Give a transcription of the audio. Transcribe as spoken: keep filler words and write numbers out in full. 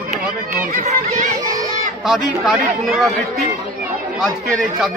ভাবে গ্রহণ করছে। তারই তারই পুনরাবৃত্তি আজকের এই চাঁদ।